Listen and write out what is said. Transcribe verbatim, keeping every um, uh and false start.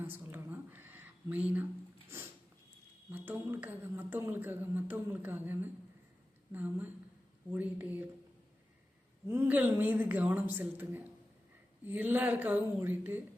நான் சொல்கிறேன்னா, மெயினாக மற்றவங்களுக்காக மற்றவங்களுக்காக மற்றவங்களுக்காகன்னு நாம் ஓடிக்கிட்டே இருப்போம். உங்கள் மீது கவனம் செலுத்துங்க. எல்லாருக்காகவும் ஓடிட்டு.